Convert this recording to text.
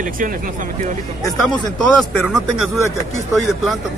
Elecciones no está metido Alito. Estamos en todas, pero no tengas duda que aquí estoy de planta.